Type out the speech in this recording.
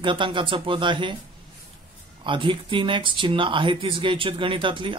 घातांकाचं पद आहे अधिक 3x, चिन्ह आहे तीच घ्यायची गणितातली.